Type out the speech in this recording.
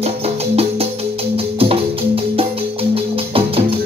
(no speech)